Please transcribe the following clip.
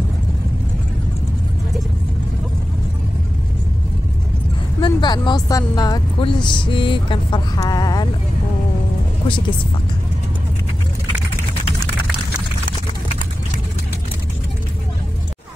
من بعد ما وصلنا كل شيء كان فرحان وكل شيء كيصفق.